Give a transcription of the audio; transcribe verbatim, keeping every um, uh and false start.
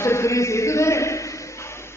கிரியை செய்ததே.